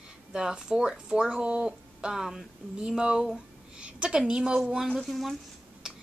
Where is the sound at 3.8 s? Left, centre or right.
Right.